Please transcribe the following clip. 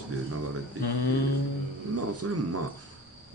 で流れていって、まあそれもまあ。